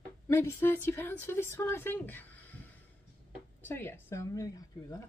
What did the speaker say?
Maybe £30 for this one, I think. So yes, so I'm really happy with that.